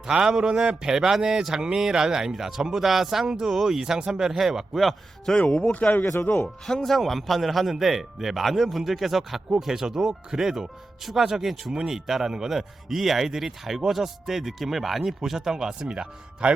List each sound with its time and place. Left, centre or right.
0.0 s a man's voice: centre
5.5 s a man's voice: centre
5.7 s a man's voice: left
6.2 s speech: left
6.8 s a man's voice: centre
15.2 s speech: centre